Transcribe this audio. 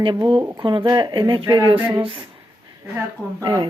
Bu konuda emek veriyorsunuz. Her konuda. Evet.